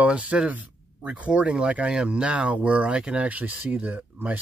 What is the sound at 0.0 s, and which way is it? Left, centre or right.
Speech, right.